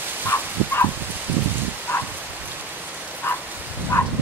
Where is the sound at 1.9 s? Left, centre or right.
Left.